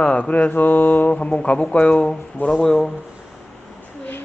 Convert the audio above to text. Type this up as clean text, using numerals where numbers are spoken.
그래서 한번 가볼까요? 뭐라고요?